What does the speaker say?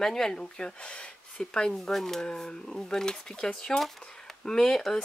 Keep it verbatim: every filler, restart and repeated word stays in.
Manuel, donc euh, c'est pas une bonne, euh, une bonne explication. Mais euh,